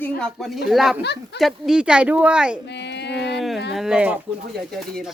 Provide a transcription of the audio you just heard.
ยิ่งหนักกว่านี้ หลับจะดีใจด้วย แม่ เออนั่นแหละ ขอบคุณผู้ใหญ่ใจดีนะ